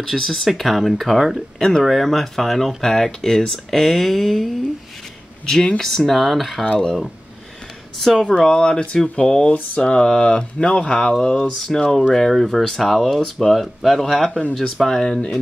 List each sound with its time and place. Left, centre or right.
0.0 s speech: centre
5.8 s speech: centre
8.0 s speech: centre
8.3 s speech: centre